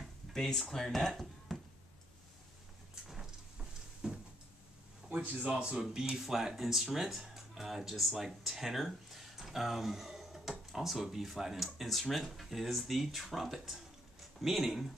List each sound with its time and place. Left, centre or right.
0.3 s speech: centre
4.0 s a sound: right
5.4 s speech: right
6.0 s speech: centre